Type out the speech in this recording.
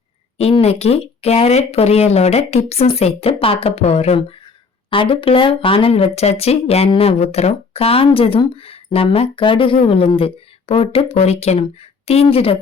இன்னைக்கு கேரட் பொரியலோட டிப்ஸும் சேர்த்து பார்க்க போகிறோம். அடுப்பில் வானல் வச்சாச்சு, எண்ணெய் ஊற்றுறோம். காஞ்சதும் நம்ம கடுகு உளுந்து போட்டு பொரிக்கணும். தீஞ்சிட.